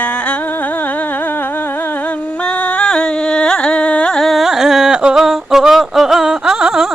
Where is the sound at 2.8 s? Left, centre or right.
Centre.